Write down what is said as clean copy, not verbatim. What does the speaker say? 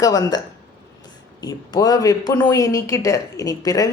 வந்தார். இப்போ வெப்பு நோயை நீக்கிட்டார். இனி பிறவி.